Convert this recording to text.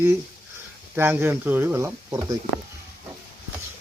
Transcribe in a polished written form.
ഈ ടാങ്ക് കിണറ്റ് വഴി വെള്ളം പുറത്തേക്ക് പോകും.